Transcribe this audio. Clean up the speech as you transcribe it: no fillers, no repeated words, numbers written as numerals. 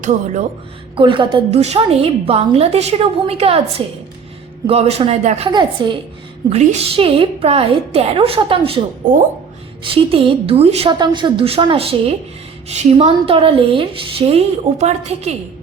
হলো, কলকাতার দূষণে বাংলাদেশেরও ভূমিকা আছে। গবেষণায় দেখা গেছে, গ্রীষ্মে প্রায় 13% ও শীতে 2% দূষণ আসে সীমান্তরালের সেই ওপার থেকে।